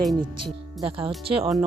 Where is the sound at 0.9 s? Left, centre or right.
Right.